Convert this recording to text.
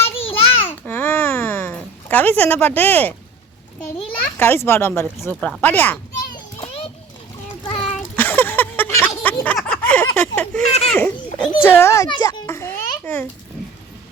தெரியல. ஆ, கவிஸ் என்ன பாட்டு? தெரியல. கவிஸ் பாடுவான் பாரு, சூப்பரா பாடியா. அச்சோ, அச்சா.